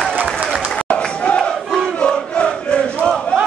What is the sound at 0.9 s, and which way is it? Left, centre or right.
Crowd, left.